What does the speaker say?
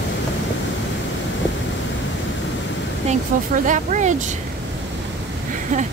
Thankful for that bridge.